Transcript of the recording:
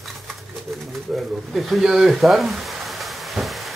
Lo podemos ir para el horno. Eso ya debe estar.